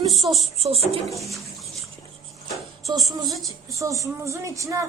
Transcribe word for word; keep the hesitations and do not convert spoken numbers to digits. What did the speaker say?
Sos soscuk. Sosumuzu sosumuzun içine.